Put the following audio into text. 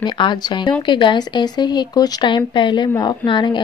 में आ जाएं, क्योंकि गाइस ऐसे ही कुछ टाइम पहले मॉक नारंग।